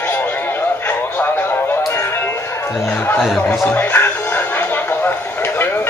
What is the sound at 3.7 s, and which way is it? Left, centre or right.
Speech, left.